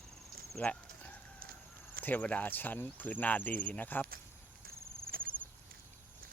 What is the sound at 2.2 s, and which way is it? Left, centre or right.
Speech, left.